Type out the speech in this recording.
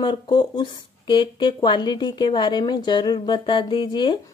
को उस केक के क्वालिटी के बारे में जरूर बता दीजिए।